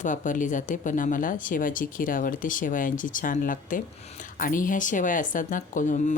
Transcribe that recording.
वापरली जाते, पण आम्हाला शेवाची खीर आवडते, शेवयांची छान लागते. आणि ह्या शेवया असतात ना.